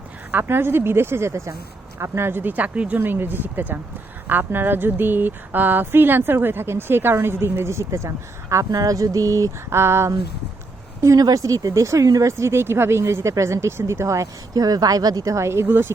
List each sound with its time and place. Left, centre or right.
0.3 s speech: right
3.0 s speech: right
11.0 s speech: right
12.4 s speech: right
14.5 s speech: right